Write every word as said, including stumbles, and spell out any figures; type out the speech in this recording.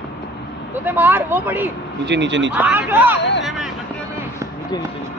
तोते मार वो पड़ी। नीचे नीचे नीचे नीचे नीचे।